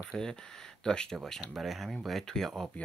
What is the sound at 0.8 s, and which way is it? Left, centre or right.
Speech, centre.